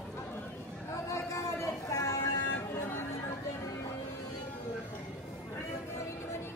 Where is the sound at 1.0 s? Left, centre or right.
Left.